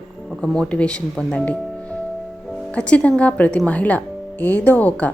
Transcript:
ఒక మోటివేషన్ పొందండి. ఖచ్చితంగా ప్రతి మహిళ ఏదో ఒక